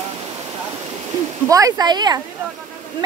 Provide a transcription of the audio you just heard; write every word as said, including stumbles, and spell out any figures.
Voy, Isaías.